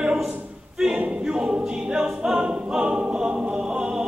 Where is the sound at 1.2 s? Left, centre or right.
Centre.